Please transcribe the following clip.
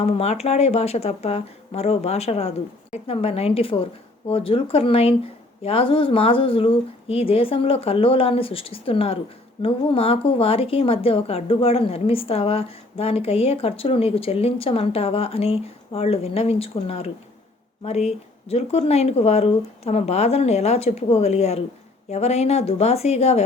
తాము మాట్లాడే భాష తప్ప మరో భాష రాదు. ఆయత్ నంబర్ 94. ఓ జుల్కర్నైన్, యాజూజ్ మాజూజ్లు ఈ దేశంలో కల్లోలాన్ని సృష్టిస్తున్నారు. నువ్వు మాకు వారికి మధ్య ఒక అడ్డుగోడను నిర్మిస్తావా? దానికయ్యే ఖర్చులు నీకు చెల్లించమంటావా అని వాళ్ళు విన్నవించుకున్నారు. మరి జుల్కర్నైన్కు వారు తమ బాధలను ఎలా చెప్పుకోగలిగారు? ఎవరైనా దుబాసీగా.